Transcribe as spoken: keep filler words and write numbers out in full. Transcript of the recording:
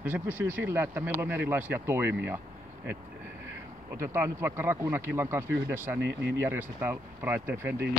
No se pysyy sillä, että meillä on erilaisia toimia. Et otetaan nyt vaikka Rakunakillan kanssa yhdessä, niin, niin järjestetään Breitenfeldin.